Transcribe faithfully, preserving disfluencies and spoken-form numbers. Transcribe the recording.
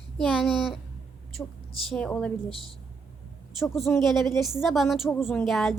Yani çok şey olabilir. Çok uzun gelebilir size. Bana çok uzun geldi.